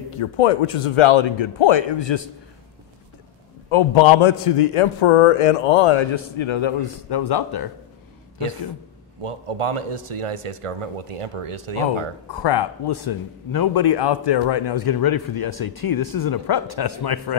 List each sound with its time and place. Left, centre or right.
0.2 s speech: left
3.7 s a man's voice: left
9.2 s a man's voice: right
12.4 s a man's voice: left